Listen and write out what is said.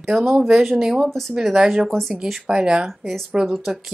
Eu não vejo nenhuma possibilidade de eu conseguir espalhar esse produto aqui.